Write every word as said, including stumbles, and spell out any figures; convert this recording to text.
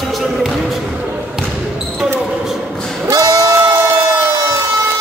Możemy robić? To robisz.